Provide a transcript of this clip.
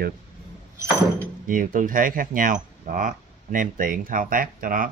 Được nhiều tư thế khác nhau đó, anh em tiện thao tác cho nó.